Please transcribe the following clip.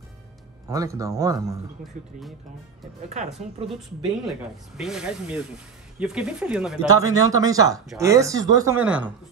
Olha que da hora, mano. Tudo com filtrinho e tal. Cara, são produtos bem legais mesmo. E eu fiquei bem feliz, na verdade. E tá vendendo também já? Já. Esses dois estão vendendo?